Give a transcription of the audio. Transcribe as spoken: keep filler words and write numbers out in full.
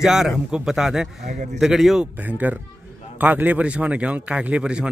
यार हमको बता दें दगड़ियों भयंकर काकले परेशान क्या काकले परेशान।